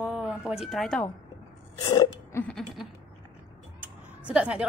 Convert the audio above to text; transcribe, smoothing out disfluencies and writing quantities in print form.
Hampa wajib try tau. Sedap sangat dia.